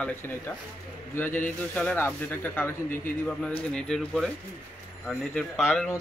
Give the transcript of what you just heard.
Collection এটা 2021 সালের update একটা কালেকশন দেখিয়ে দিব আপনাদেরকে নেটের উপরে। আর নেটের পাড়ের মধ্যে।